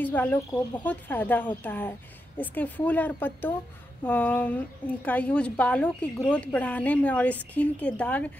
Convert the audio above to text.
वालों को बहुत फ़ायदा होता है। इसके फूल और पत्तों का यूज बालों की ग्रोथ बढ़ाने में और स्किन के दाग।